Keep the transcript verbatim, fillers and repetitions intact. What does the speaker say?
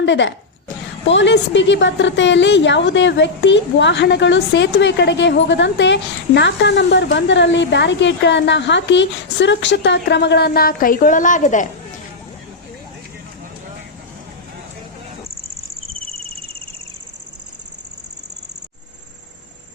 ಗೊಂಡಿದೆ. Police ಬಿಗಿ ಭದ್ರತೆಯಲ್ಲಿ ಯಾವುದೇ ವ್ಯಕ್ತಿ, ವಾಹನಗಳು ಸೇತುವೆ ಕಡೆಗೆ ಹೋಗದಂತೆ ನಾಕಾ ನಂಬರ್ ಒಂದರಲ್ಲಿ ಬ್ಯಾರಿಕೇಡ್ಗಳನ್ನು ಹಾಕಿ ಸುರಕ್ಷತಾ ಕ್ರಮಗಳನ್ನು ಕೈಗೊಳ್ಳಲಾಗಿದೆ.